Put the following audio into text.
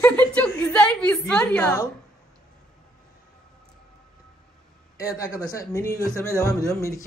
Çok güzel bir his var ya. Al. Evet arkadaşlar, menüyü göstermeye devam ediyorum. Melike.